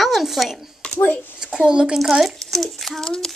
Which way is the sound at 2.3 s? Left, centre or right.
Centre.